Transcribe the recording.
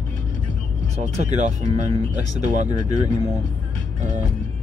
So I took it off them and they said they weren't going to do it anymore.